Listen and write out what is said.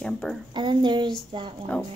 Yumper. And then there's that one. Oh.